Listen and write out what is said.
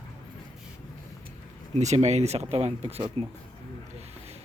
Hindi siya mainit sa katawan pag suot mo.